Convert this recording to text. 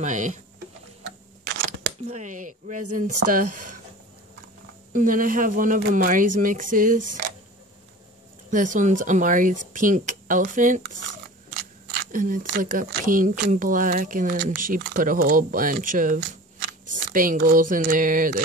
My resin stuff. And then I have one of Amarie's mixes. This one's Amarie's Pink Elephants. And it's like a pink and black, and then she put a whole bunch of spangles in there.